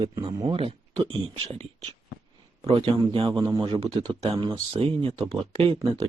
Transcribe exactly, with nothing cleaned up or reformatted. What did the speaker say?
Вид на море – то інша річ. Протягом дня воно може бути то темно-синє, то блакитне, то.